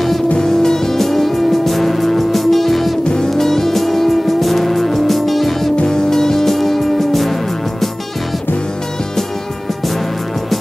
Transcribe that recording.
(no speech)